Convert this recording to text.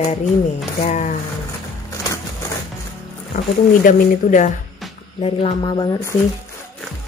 Dari Medan. Aku tuh ngidam ini tuh udah dari lama banget sih.